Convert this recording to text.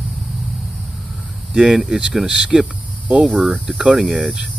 then it's going to skip over the cutting edge.